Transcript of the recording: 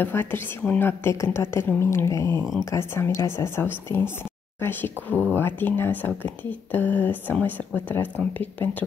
Undeva târziu în noapte, când toate luminile în casa Mireasa s-au stins, ca și cu Adina s-au gândit să mai sărbătorească un pic pentru